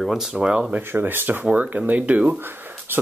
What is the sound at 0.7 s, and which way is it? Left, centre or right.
Speech, right.